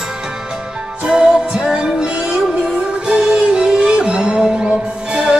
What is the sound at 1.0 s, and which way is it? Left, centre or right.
Music, centre.